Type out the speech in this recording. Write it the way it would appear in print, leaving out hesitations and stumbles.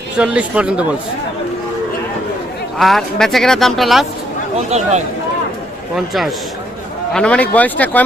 40 পর্যন্ত বলছে। আর বেচা কেনার দামটা লাস্ট? 50 ভাই। 50। আনুমানিক বয়সটা কয়?